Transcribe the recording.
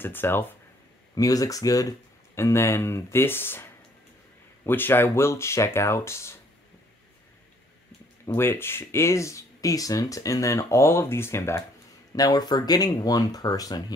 Itself. Music's good. And then this, which I will check out, which is decent. And then all of these came back. Now we're forgetting one person.